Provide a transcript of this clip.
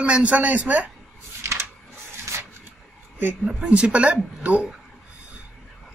Mention है इसमें, एक प्रिंसिपल है दो।